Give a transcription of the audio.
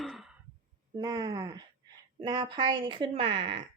หน้าไพ่นี้ขึ้นมา